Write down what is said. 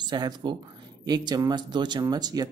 शहद को 1 चम्मच, 2 चम्मच या